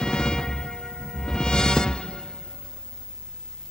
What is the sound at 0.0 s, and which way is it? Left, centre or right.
Music, centre.